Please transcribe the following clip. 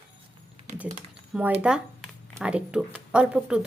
যে ময়দা আর একটু অল্প একটু।